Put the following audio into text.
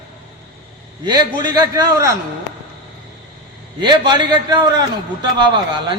ఏ గుడి కట్టినావురా నువ్వు? ఏ బడి కట్టినావురా నువ్వు? బుట్టబాబా.